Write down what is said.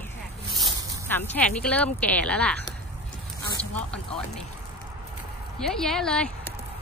สามแฉกนี่ก็เริ่มแก่แล้วล่ะ เอาเฉพาะอ่อนๆนี่ เยอะแยะเลย